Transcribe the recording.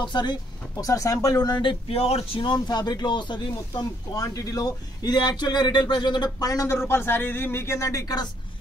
ఒకసారి శాంపుల్ చూడండి, pure chinon fabric లో వస్తుంది మొత్తం క్వాంటిటీలో. ఇది యాక్చువల్ గా రిటైల్ ప్రైస్ ఏంటంటే 1200 రూపాయల శారీ. ఇది మీకేంటంటే ఇక్కడ.